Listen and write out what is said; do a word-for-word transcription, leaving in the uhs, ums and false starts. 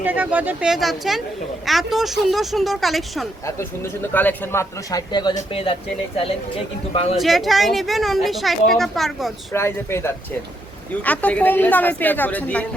টাকা গজে পেয়ে যাচ্ছেন এত সুন্দর সুন্দর কালেকশন। এত সুন্দর সুন্দর কালেকশন মাত্র ষাট টাকা গজে পেয়ে যাচ্ছেন। এই চ্যালেঞ্জ থেকে কিন্তু বাংলাদেশে যেটাই নেবেন অনলি ষাট টাকা পার গজ। প্রাইজে পেয়ে যাচ্ছেন। এত কম দামে পেয়ে যাচ্ছেন। দেখেন।